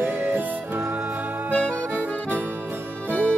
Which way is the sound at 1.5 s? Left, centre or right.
Right.